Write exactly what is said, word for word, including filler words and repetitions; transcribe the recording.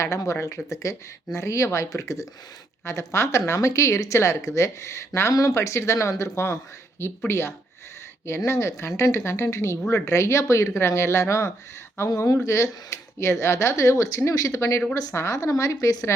தடம் புரள்றதுக்கு நிறைய வாய்ப்பு இருக்குது. அதை பார்க்க நமக்கே எரிச்சலாக இருக்குது. நாமளும் படிச்சுட்டு தானே வந்திருக்கோம். இப்படியா என்னங்க கண்டென்ட்டு கண்டென்ட்டுன்னு இவ்வளோ ட்ரையாக போயிருக்கிறாங்க எல்லாரும். அவங்கவுங்களுக்கு அதாவது ஒரு சின்ன விஷயத்தை பண்ணிட்டு கூட சாதனை மாதிரி பேசுகிறாங்க.